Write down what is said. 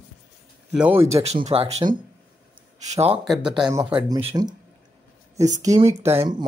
Low ejection fraction, shock at the time of admission, ischemic time.